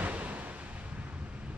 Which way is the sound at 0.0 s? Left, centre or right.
Right.